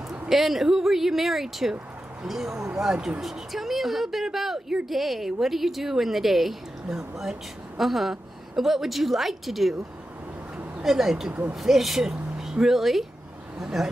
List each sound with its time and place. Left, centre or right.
0.3 s speech: centre
10.8 s speech: centre